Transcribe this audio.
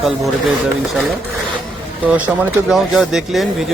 সকাল ভোরে পেয়ে যাবে ইনশাল্লাহ। তো সম্মানিত গ্রাহক যারা দেখলেন ভিডিও।